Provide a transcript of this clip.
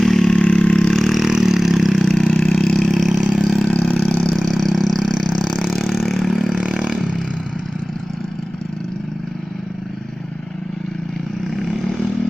(no speech)